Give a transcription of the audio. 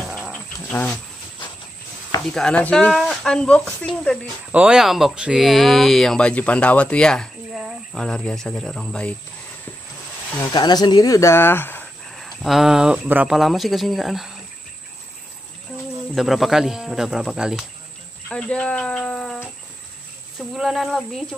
Nah, di Kak Ana sini. Kita unboxing tadi. Oh, yang unboxing, yang baju Pandawa tuh ya. Iya. Oh, luar biasa dari orang baik. Nah, Kak Ana sendiri udah berapa lama sih kesini, Kak Ana? Udah berapa kali? Udah berapa kali? Ada sebulanan lebih.